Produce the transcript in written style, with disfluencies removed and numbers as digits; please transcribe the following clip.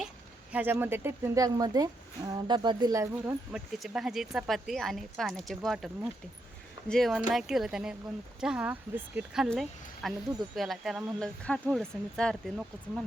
ह्याच्यामध्ये टिफिन बॅगमध्ये डबा दिलाय भरून, मटकीची भाजी, चपाती आणि पाण्याची बॉटल मोठी. जेवण नाही केलं त्याने, पण चहा बिस्किट खाल्ले आणि दूध प्याला. त्याला म्हणलं खा थोडंसं, मी चारते, नकोच म्हण.